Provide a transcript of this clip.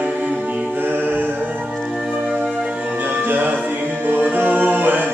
Univers. Combien Quasimodo.